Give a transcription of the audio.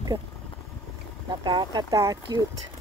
Nakakatakot.